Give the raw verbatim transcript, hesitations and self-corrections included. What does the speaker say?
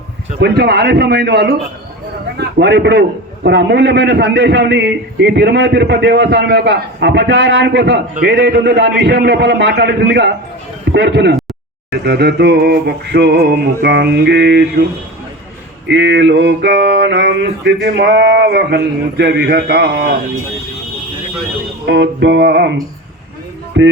కొంచెం ఆలస్యమైంది వాళ్ళు. వారు ఇప్పుడు వారి అమూల్యమైన సందేశాన్ని ఈ తిరుమల తిరుపతి దేవస్థానం యొక్క అపచారాని కోసం ఏదైతే ఉందో దాని విషయం లోపల మాట్లాడాల్సిందిగా కోరుతున్నాను. దదతో వక్షో ముఖాంగేషు ఏ లోకానాం స్థితిమావహంత్య విహతాం ఉద్భవాం.